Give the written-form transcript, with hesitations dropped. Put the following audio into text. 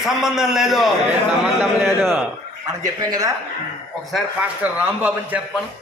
సంబంధం లేదు. సంబంధం లేదు. మనం చెప్పాం కదా ఒకసారి పాస్టర్ రాంబాబుని చెప్పను.